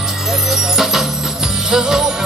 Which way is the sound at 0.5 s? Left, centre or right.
Centre.